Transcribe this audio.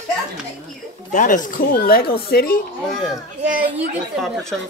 That is cool, Lego City. Oh, yeah. Yeah, you get Paw Patrol.